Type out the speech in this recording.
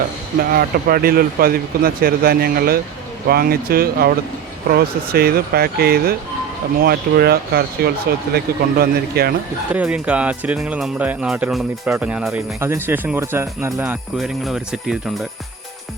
അട്ടപ്പാടിയിൽ ഉൽപ്പാദിപ്പിക്കുന്ന ചെറുധാന്യങ്ങൾ വാങ്ങിച്ച് അവിടെ പ്രോസസ്സ് ചെയ്ത് പാക്ക് ചെയ്ത് മൂവാറ്റുപുഴ കാർഷികോത്സവത്തിലേക്ക് കൊണ്ടുവന്നിരിക്കുകയാണ്. ഇത്രയധികം കാച്ചിലിനങ്ങൾ നമ്മുടെ നാട്ടിലുണ്ടെന്ന് ഇപ്പോഴാട്ടോ ഞാൻ അറിയുന്നത്. അതിനുശേഷം കുറച്ച് നല്ല അക്വേറിയങ്ങൾ അവർ സെറ്റ് ചെയ്തിട്ടുണ്ട്.